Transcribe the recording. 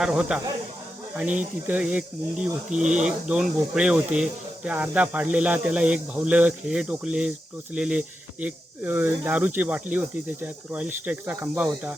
होता आणि तिथं एक मुंडी होती, एक दोन भोपळे होते, ते अर्धा फाडलेला, त्याला एक भावलं खिळे टोचलेले, एक दारूची बाटली होती, त्याच्यात रॉयल स्टॅगचा खंबा होता.